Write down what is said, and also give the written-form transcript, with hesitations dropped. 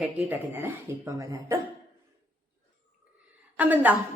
കെട്ടിയിട്ടൊക്കെ ഞാൻ ഇപ്പം വരാം കേട്ടോ. അപ്പം എന്താ?